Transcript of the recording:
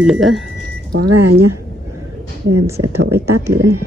Lửa khóa ga nhá. Em sẽ thổi tắt lửa này.